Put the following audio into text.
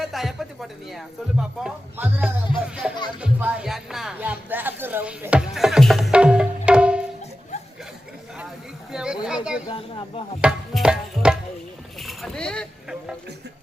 எப்பத்தி போட்ட நீ சொல்லு பாப்போம். மதுரை பஸ் ஸ்டாண்ட் வந்து பாரு. என்ன? என் பேக் ரவுண்டு. அது.